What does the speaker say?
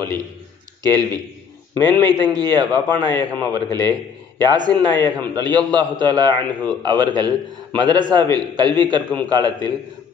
கேள்வி: மேன்மை தங்கிய வாப்பாநாயகம் அவர்களே, யாசின் நாயகம் ரலியல்லாஹு தஆலா அன்ஹு அவர்கள் மதரசாவில் கல்வி கற்கும் காலத்தில்